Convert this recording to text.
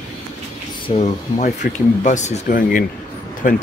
So my freaking bus is going in 20